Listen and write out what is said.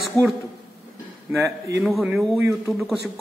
Curto, né? E no YouTube eu consigo.